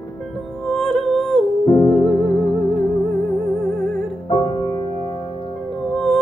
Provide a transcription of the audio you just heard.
Not a word.